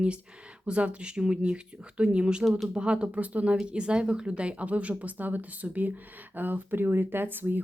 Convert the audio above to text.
У завтрашньому дні, хто ні. Можливо, тут багато просто навіть і зайвих людей, а ви вже поставите собі в пріоритет своїх.